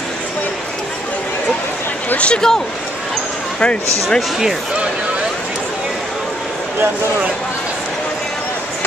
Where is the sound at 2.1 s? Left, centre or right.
Left.